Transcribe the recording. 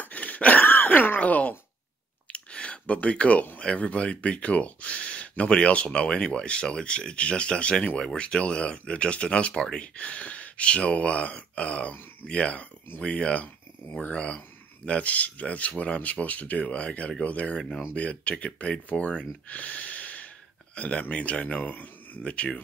Oh. But be cool. Everybody be cool. Nobody else will know anyway, so it's just us anyway. We're still just an us party. So, yeah, that's what I'm supposed to do. I got to go there and there'll be a ticket paid for, and that means I know that you.